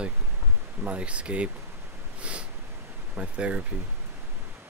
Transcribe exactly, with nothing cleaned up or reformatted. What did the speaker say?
Like my escape, my therapy.